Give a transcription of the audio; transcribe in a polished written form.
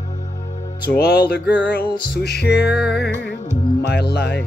To all the girls who shared my life.